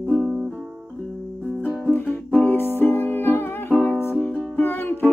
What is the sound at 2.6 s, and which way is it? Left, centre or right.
Music, left.